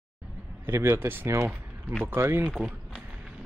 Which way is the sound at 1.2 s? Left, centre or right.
Right.